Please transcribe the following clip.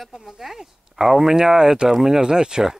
Помогаешь? А у меня, знаешь что?